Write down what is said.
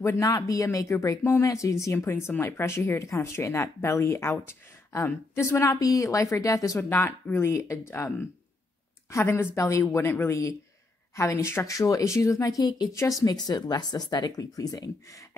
Would not be a make or break moment. So you can see I'm putting some light pressure here to kind of straighten that belly out. This would not be life or death. This would not really, having this belly wouldn't really have any structural issues with my cake. It just makes it less aesthetically pleasing.